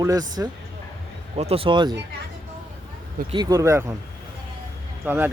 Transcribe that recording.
এসছে কত সহজে। তো কী করবে এখন? তো আমি।